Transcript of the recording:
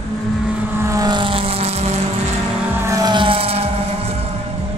(no speech)